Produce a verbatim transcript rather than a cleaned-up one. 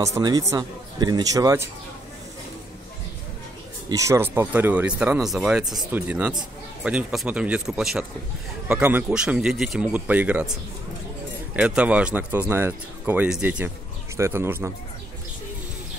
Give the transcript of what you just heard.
Остановиться, переночевать. Еще раз повторю, ресторан называется Студенац. Пойдемте посмотрим детскую площадку. Пока мы кушаем, где дети могут поиграться. Это важно, кто знает, у кого есть дети, что это нужно.